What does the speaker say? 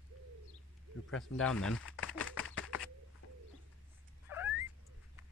You press them down then.